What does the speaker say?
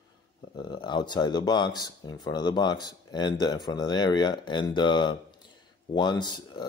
outside the box, in front of the box, and in front of the area. And once